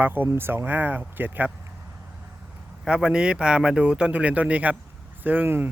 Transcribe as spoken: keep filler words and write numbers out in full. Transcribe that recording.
วาคม สองห้าหกเจ็ด ครับ ครับวันนี้พามาดูต้นทุเรียนต้นนี้ครับ ซึ่ง